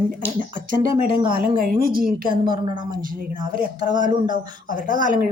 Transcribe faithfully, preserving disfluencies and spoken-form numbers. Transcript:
അച്ഛന്റെ അമ്മയുടെയും കാലം കഴിഞ്ഞ് ജീവിക്കാമെന്ന് പറഞ്ഞാണ് ആ മനുഷ്യർ ജീവിക്കുന്നത്. അവരെത്ര കാലം ഉണ്ടാവും? അവരുടെ കാലം കഴിയുമ്പോൾ.